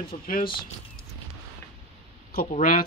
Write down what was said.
From Piz, a couple rats.